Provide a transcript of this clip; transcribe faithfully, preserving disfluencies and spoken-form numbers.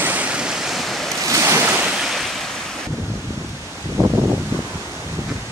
(no speech)